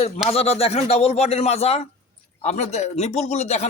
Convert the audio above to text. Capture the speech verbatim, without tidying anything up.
মাজাটা দেখান, ডাবল বডির মাজা। আপনার নিপুলগুলো দেখান।